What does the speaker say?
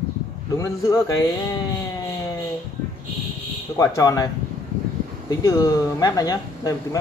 Đúng đến giữa cái quả tròn này, tính từ mép này nhé, đây từ mép.